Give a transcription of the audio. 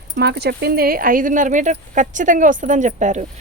మాకు చెప్పింది 5.5 మీటర్ ఖచ్చితంగా వస్తుందని చెప్పారు.